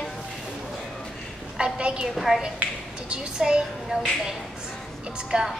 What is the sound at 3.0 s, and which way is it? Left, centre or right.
A woman's voice, centre.